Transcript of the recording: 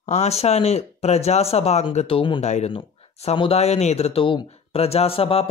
ആശാന് പ്രജാസഭാംഗത്വവുമുണ്ടായിരുന്നു. സമുദായ നേതൃത്വവും പ്രജാസഭാ.